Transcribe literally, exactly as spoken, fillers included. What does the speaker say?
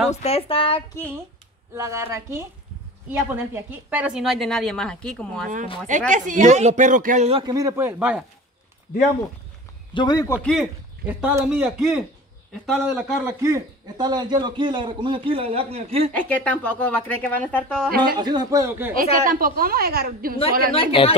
Usted está aquí, la agarra aquí y ya pone el pie aquí. Pero si no hay de nadie más aquí, como, hace, como hace rato. Es Que si hay... Lo, los perros que hay yo, es que mire pues, vaya. Digamos, yo brinco aquí, está la mía aquí, está la de la Carla aquí, está la del Hielo aquí, la de Recomín aquí, la de la Acme aquí. Es que tampoco va a creer que van a estar todos aquí. No, así no se puede, ¿o qué? Es que tampoco vamos a llegar de un solo no es que, no es que